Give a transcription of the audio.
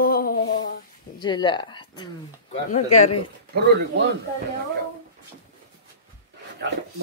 Джелят. Ну, говорит.